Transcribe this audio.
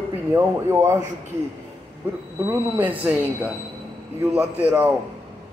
Opinião, eu acho que Bruno Mezenga e o lateral.